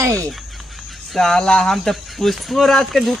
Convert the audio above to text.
साला हम तो पुष्पराज के।